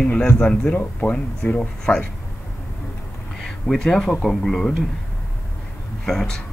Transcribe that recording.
Less than 0.05. We therefore conclude that